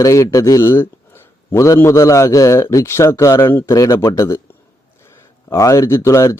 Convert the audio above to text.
திரையிட்டதில் முதன் முதலாக ரிக்ஷாக்காரன் திரையிடப்பட்டது. 1900.